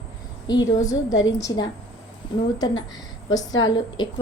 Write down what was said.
ఈరోజు ధరించిన నూతన వస్త్రాలు ఎక్కువ.